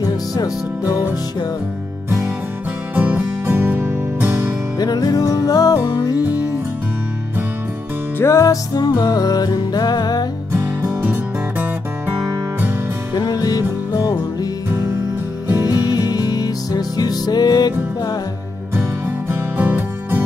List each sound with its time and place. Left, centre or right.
3.0 s music: right
4.7 s music: left
5.9 s music: left
8.2 s music: left
8.7 s music: left
10.5 s music: right
13.1 s music: left
15.7 s music: left
18.8 s music: right